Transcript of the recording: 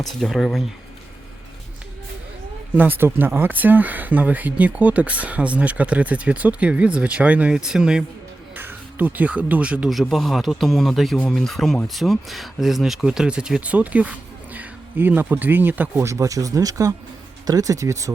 Гривень. Наступна акція на вихідні Котекс. Знижка 30% від звичайної ціни. Тут їх дуже-дуже багато, тому надаю вам інформацію зі знижкою 30%. І на подвійні також бачу знижка 30%.